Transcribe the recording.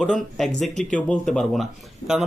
সংগঠন এক্স্যাক্টলি কেউ বলতে পারবো না, কারণ।